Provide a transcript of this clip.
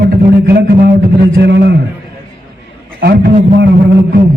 மாவட்டத்துடைய கிழக்கு மாவட்டத்துடைய செயலாளர் அற்புதகுமார் அவர்களுக்கும்.